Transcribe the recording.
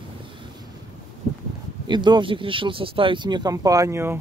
И дождик решил составить мне компанию.